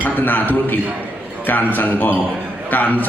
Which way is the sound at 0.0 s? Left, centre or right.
Left.